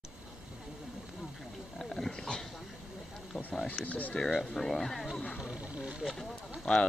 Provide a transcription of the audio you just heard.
It's nice just to stare at for a while. Wow.